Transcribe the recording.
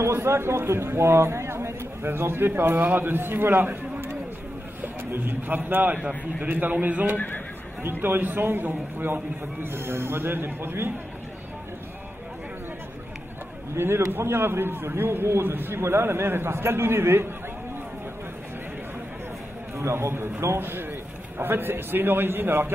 Numéro 53, présenté par le haras de Sivola. Le Gilles Trapenard est un fils de l'étalon maison, Victory Song, dont vous pouvez une fois de plus admirer le modèle des produits. Il est né le 1er avril sur Lion Rose Sivola, la mère est par Calduneve, d'où la robe blanche. En fait, c'est une origine. Alors,